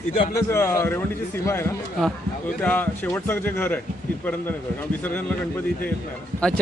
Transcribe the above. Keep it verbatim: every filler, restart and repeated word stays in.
इथे आपल्या अ, रेवंडीची सीमा आहे ना, तो त्या शेवटचं जे घर आहे तिथपर्यंत नेतो, कारण विसर्जनला गणपती इथे येत नाही ना. अच्छा.